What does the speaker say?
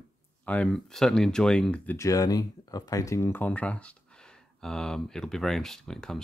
I'm certainly enjoying the journey of painting in contrast. It'll be very interesting when it comes